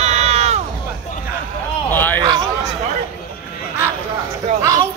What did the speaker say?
Fire.